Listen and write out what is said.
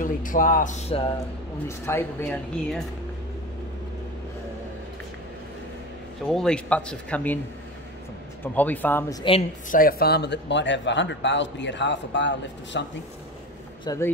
Class on this table down here. So all these butts have come in from hobby farmers, and say a farmer that might have 100 bales but he had half a bale left of something. So